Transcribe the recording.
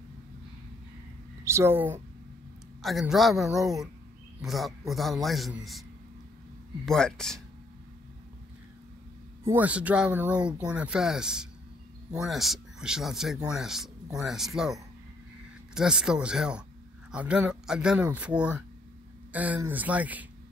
So I can drive on the road without a license, but who wants to drive on the road going that fast? Going that, or should I say going that slow? That's slow as hell. I've done it before, and it's like